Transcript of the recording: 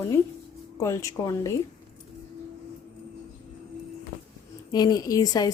కొలుచుకోండి. నేను ఈ సైజ్.